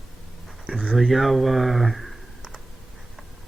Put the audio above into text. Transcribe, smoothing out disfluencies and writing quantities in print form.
Заява.